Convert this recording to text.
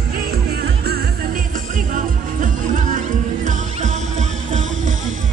นี่แต่หาเสน่ห์สักไม่บอกเธอไม่ว่าเดินจองจองจองจอง